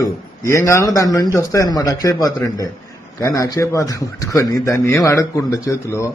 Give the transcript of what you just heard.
ఏం కావాలన్నా దాని నుంచి వస్తాయన్నమాట అక్షయ పాత్ర అంటే. కానీ అక్షయ పాత్ర పట్టుకొని దాన్ని ఏం అడగకుండా చేతిలో.